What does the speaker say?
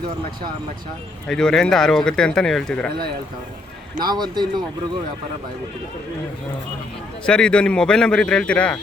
5.5 ಲಕ್ಷ, 6 ಲಕ್ಷ. 5.5ರಿಂದ 6 ಹೋಗುತ್ತೆ ಅಂತ ನೀವು ಹೇಳ್ತಿದ್ದೀರಾ. ಎಲ್ಲ ಹೇಳ್ತಾವ್ರೆ. ನಾವಂತೂ ಇನ್ನೂ ಒಬ್ರಿಗೂ ವ್ಯಾಪಾರ ಬಾಯ್ಬಿಟ್ಟಿಲ್ಲ. ಸರ್, ಇದು ನಿಮ್ಮ ಮೊಬೈಲ್ ನಂಬರ್ ಇದ್ರೆ ಹೇಳ್ತೀರಾ?